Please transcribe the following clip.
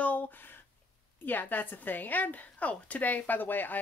Yeah, that's a thing. And, oh, today, by the way, I